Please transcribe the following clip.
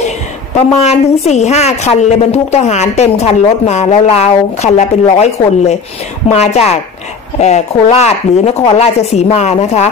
ประมาณถึง 4-5 คันเลยบรรทุกทหารเต็มคันรถมาแล้วราวคันละเป็นร้อยคนเลย มาจาก โคราชหรือนครราชสีมานะคะ